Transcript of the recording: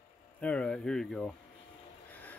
All right, here you go.